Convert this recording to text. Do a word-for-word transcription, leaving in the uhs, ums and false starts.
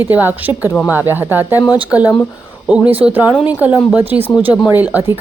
તેવા આક્ષેપ કરવામાં આવ્યા હતા. તેમજ કલમ ઓગણીસો ત્રાણુંની કલમ બત્રીસ મુજબ મળેલ અધિકાર.